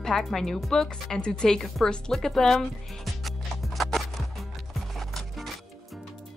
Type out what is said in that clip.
Pack my new books and to take a first look at them.